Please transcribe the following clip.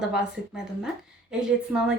Da bahsetmedim ben. Ehliyet sınavına